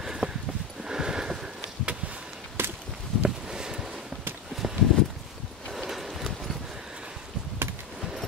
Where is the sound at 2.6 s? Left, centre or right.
Right.